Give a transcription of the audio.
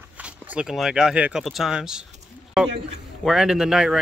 It's looking like I got hit a couple times. Oh, we're ending the night right